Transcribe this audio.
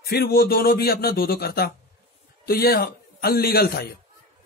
फिर वो दोनों भी अपना दो दो करता, तो ये अनलीगल था ये।